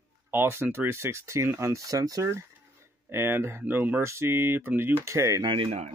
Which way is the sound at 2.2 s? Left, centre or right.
Right.